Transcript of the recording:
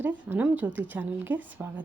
Annum ಜ್ಯೋತಿ ಚಾನಲ್ಗೆ ಸ್ವಾಗತ.